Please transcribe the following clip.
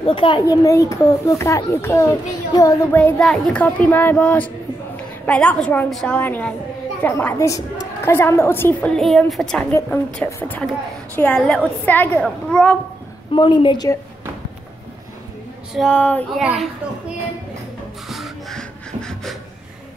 Look at your makeup, look at your clothes. You're the way that you copy my boss. Right, that was wrong, so anyway. Don't like this, because I'm little T for Liam for Taggart and T for Taggart. So yeah, little Taggart, bro, money midget. So yeah.